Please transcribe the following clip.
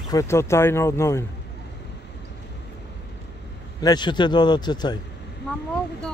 Kakva je to tajna od novina? Nećete dodate tajnu. Ma mogu da.